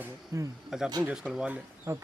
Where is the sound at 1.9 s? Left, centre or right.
Right.